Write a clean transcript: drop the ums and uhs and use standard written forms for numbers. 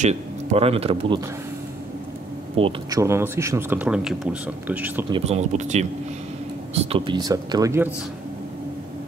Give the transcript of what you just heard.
Параметры будут под черно насыщенным с контролем Q-пульса. То есть частотный диапазон у нас будет идти 150 кГц.